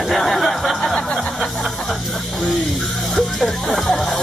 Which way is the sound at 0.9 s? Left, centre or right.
Centre.